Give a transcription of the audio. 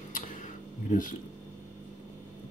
I'm going to